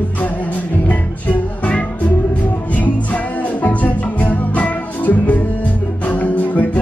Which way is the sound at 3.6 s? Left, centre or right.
Left.